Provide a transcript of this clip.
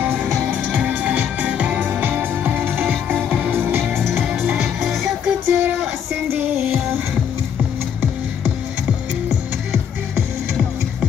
손끝으로 incendio.